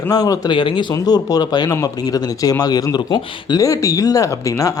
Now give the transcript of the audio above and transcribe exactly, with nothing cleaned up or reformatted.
எர்ணாகுளத்தில் இறங்கி சொந்த ஊர் போகிற பயணம் அப்படிங்கிறது நிச்சயமாக இருந்திருக்கும். லேட் இல்லை அப்படின்னா.